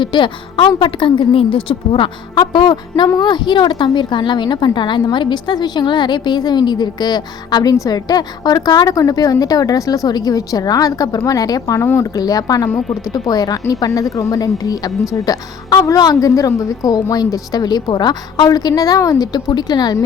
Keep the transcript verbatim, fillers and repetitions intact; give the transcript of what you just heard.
சொல்லிட்டு அவன் பாட்டுக்கு அங்கேருந்து எந்திரிச்சு போகிறான். அப்போது நம்ம ஹீரோட தம்பி இருக்கான்ல, அவன் என்ன பண்ணுறான்னா, இந்த மாதிரி பிஸ்னஸ் விஷயங்கள்லாம் நிறைய பேச வேண்டியது இருக்குது அப்படின்னு சொல்லிட்டு ஒரு கார்டை கொண்டு போய் வந்துட்டு அவர் ட்ரெஸ்ஸில் சொருகி வச்சிடறான். அதுக்கப்புறமா நிறைய பணமும் இருக்கு இல்லையா, பணமும் கொடுத்துட்டு போயிடுறான். நீ பண்ணதுக்கு ரொம்ப நன்றி அப்படின்னு சொல்லிட்டு. அவளும் அங்கேருந்து ரொம்பவே கோவமாக எந்திரிச்சு தான் வெளியே போகிறான். அவளுக்கு என்னதான் வந்துட்டு பிடிக்கலனாலுமே.